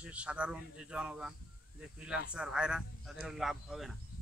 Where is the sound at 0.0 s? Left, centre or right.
Centre.